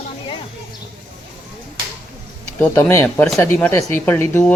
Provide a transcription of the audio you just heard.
તો તમે પ્રસાદી માટે શ્રીફળ લીધું.